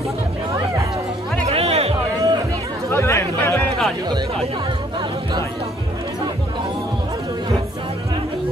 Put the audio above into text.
Taglio, taglio.